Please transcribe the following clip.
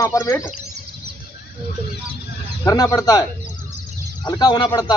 पर वेट करना पड़ता है, हल्का होना पड़ता।